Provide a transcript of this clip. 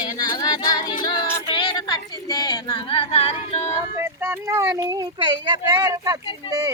నగదారిలో పేరు కచ్చిందే నగదారిలో. పెద్దన్న నీ పెయ్య పేరు కచ్చిందే.